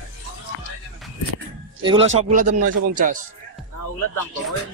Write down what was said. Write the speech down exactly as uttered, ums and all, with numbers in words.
এগুলো সবগুলোর দাম নয়শো পঞ্চাশ। না, ওগুলোর দাম কম।